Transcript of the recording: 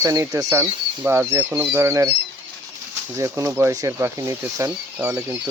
নিতে চান বা যে কোনো ধরনের যে কোনো বয়সের পাখি নিতে চান, তাহলে কিন্তু।